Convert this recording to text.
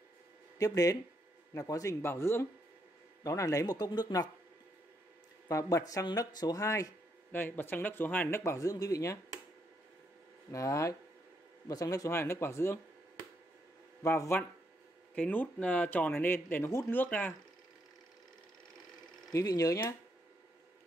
Tiếp đến là quá trình bảo dưỡng, đó là lấy một cốc nước lọc và bật sang nấc số 2. Đây, bật sang nấc số 2 là nấc bảo dưỡng quý vị nhé. Đấy, bật sang nấc số 2 là nấc bảo dưỡng. Và vặn cái nút tròn này lên để nó hút nước ra. Quý vị nhớ nhé.